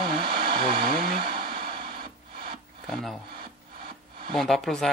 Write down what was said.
Né? Volume, canal. Bom, dá para usar.